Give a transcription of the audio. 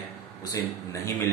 उसे नहीं मिले।